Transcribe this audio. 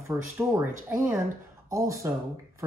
for storage and also for